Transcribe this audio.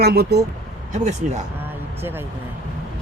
한번 또 해보겠습니다. 아, 입재가 있네.